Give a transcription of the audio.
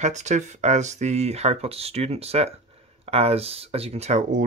Repetitive as the Harry Potter student set, as you can tell, all